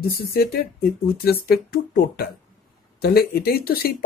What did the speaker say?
Dissociated with respect to total. তাহলে এটাই তো সেই।